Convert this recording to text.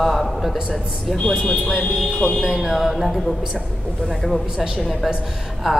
როდესაც იეჰოვას მოწმეები ითხოვდნენ საკულტო ნაგებობის აშენებას.